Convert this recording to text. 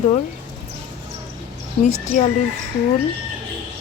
মিষ্টি আলুর ফুল।